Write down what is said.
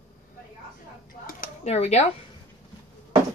There we go.